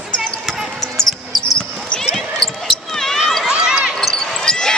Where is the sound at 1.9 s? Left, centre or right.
Centre.